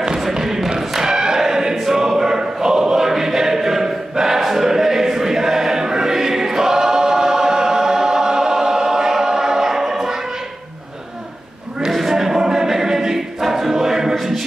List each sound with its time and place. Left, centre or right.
0.2 s a sound: centre
0.7 s choir: centre
12.1 s choir: centre